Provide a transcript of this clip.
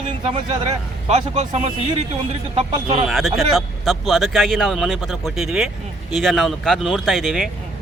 ಸಮಸ್ಯೆ ಆದ್ರೆ ಶ್ವಾಸಕೋಶ ಸಮಸ್ಯೆ, ಈ ರೀತಿ ಒಂದು ರೀತಿ ತಪ್ಪಲ್ಲ ಸರ್. ಅದಕ್ಕೆ ತಪ್ಪು. ಅದಕ್ಕಾಗಿ ನಾವು ಮನವಿ ಪತ್ರ ಕೊಟ್ಟಿದ್ವಿ. ಈಗ ನಾವು ಕಾದು ನೋಡ್ತಾ ಇದ್ದೀವಿ.